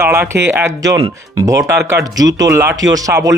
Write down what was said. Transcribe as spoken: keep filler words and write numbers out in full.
তাড়া খেয়ে একজন। ভোটার কার্ড, জুতো, লাঠি ও শাবল।